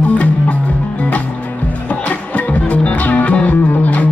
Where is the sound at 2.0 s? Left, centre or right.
Left.